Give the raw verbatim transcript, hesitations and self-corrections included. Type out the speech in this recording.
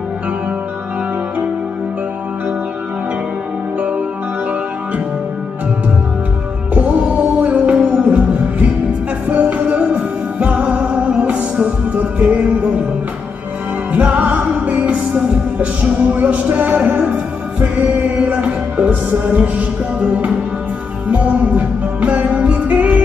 Ó, jó Uram, itt e földön választottad, én vagyok. Rám bíztad e súlyos terhet, félek, összeroskadok. Mondd, mennyit